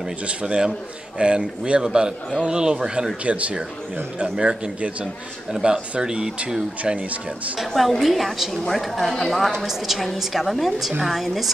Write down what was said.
Just for them. And we have about a little over 100 kids here, American kids and about 32 Chinese kids. Well, we actually work a lot with the Chinese government. In this